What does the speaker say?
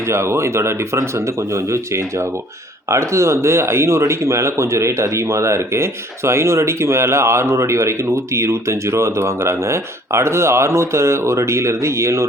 ஆகும். இதோட டிஃப்ரென்ஸ் வந்து கொஞ்சம் கொஞ்சம் சேஞ்ச் ஆகும். அடுத்தது வந்து 500 அடிக்கு மேலே கொஞ்சம் ரேட் அதிகமாக தான் இருக்குது. ஸோ 500 அடிக்கு மேலே 600 அடி வரைக்கும் 125 ரூபா வந்து வாங்குறாங்க. அடுத்தது 601 அடியிலேருந்து 700.